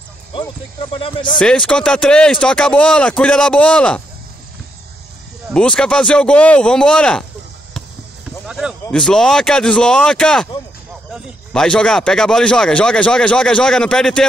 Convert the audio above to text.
Vamos, tem que trabalhar melhor. 6 contra 3, toca a bola, cuida da bola. Busca fazer o gol, vambora. Desloca, desloca. Vai jogar, pega a bola e joga, joga, joga, joga, joga, não perde tempo.